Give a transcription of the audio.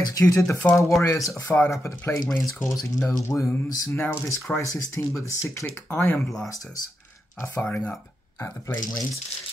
Executed, the Fire Warriors fired up at the Plague Marines, causing no wounds. Now this Crisis team with the Cyclic Ironblasters are firing up at the Plague Marines.